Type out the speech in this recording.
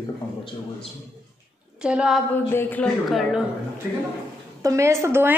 कितना बचे हुए इसमें। चलो आप देख लो, कर लो। ठीक है ना। तो मेरे तो दो हैं।